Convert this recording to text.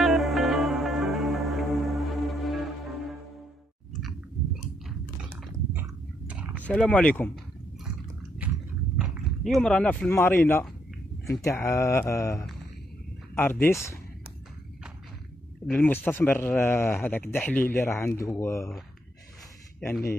السلام عليكم. اليوم رانا في المارينا نتاع ارديس للمستثمر هذاك الدحلي اللي راه عنده يعني.